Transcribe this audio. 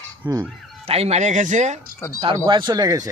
তাই মারে গেছে, তার বয়স চলে গেছে।